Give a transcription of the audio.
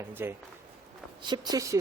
이제 17C.